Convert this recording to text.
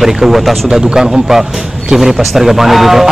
خبرې کوو. تاسو دا دوکان هم په کیمرې په سترګه باندې.